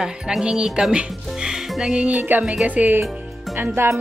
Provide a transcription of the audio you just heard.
Nanghingi kami. Nanghingi kami kasi ang dami.